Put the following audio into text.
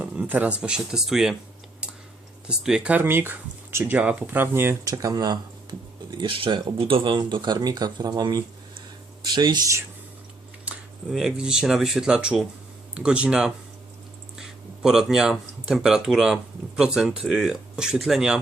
Teraz właśnie testuję karmik, czy działa poprawnie. Czekam na jeszcze obudowę do karmika, która ma mi przyjść. Jak widzicie na wyświetlaczu godzina, pora dnia, temperatura, procent oświetlenia.